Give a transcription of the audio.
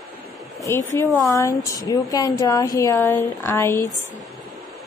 If you want, you can draw here eyes.